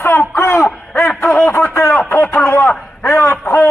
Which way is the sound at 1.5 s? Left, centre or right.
Left.